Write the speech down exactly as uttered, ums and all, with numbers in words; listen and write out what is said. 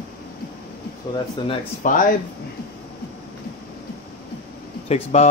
So that's the next five. Takes about